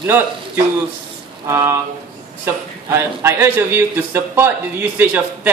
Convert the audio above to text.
Not to I urge of you to support the usage of